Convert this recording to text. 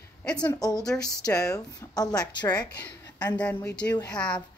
It's an older stove, electric, and then we do have